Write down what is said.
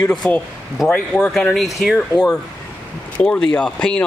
Beautiful bright work underneath here, or the paint.